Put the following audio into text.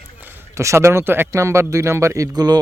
তো সাধারণত 1 number 2 number ইটগুলো